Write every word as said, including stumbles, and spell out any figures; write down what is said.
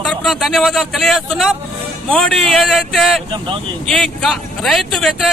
తరఫున ధన్యవాదాలు తెలియజేస్తున్నాం. మోడీ ఏదైతే ఈ రైతు వ్యతిరేక.